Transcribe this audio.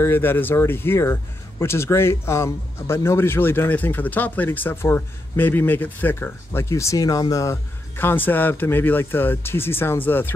Area that is already here, which is great, but nobody's really done anything for the top plate except for maybe make it thicker, like you've seen on the concept and maybe like the TC Sounds